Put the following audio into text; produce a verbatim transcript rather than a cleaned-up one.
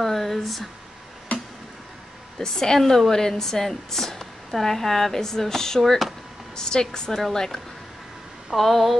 Because the sandalwood incense that I have is those short sticks that are like all